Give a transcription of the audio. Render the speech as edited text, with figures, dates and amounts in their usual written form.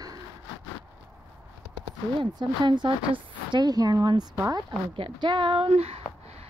See, and sometimes I'll just stay here in one spot. I'll get down.